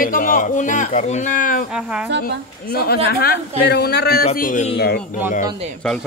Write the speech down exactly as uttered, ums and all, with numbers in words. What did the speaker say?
Es como una, una, Ajá. Sopa. No, o sea, ajá, pero una rueda así y un montón de salsa.